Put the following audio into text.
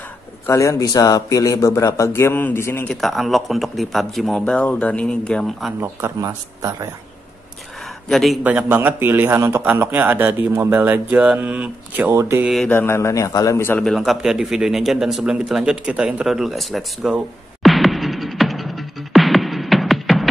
Kalian bisa pilih beberapa game di sini kita unlock untuk di PUBG Mobile, dan ini game Unlocker Master ya. Jadi banyak banget pilihan untuk unlocknya, ada di Mobile Legend, COD, dan lain-lainnya. Kalian bisa lebih lengkap lihat di video ini aja. Dan sebelum kita lanjut, kita intro dulu guys. Let's go.